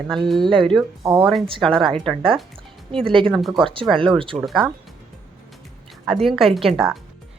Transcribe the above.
നല്ലൊരു ഓറഞ്ച് കളറായിട്ടുണ്ട്. ഇനി ഇതിലേക്ക് നമുക്ക് കുറച്ച് വെള്ളം ഒഴിച്ചു കൊടുക്കാം. അധികം കരിക്കണ്ട.